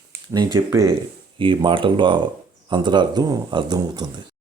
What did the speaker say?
నేను చెప్పే ఈ మాటల్లో అంతరార్థం అర్థమవుతుంది.